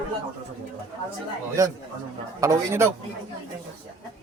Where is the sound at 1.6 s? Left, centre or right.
Centre.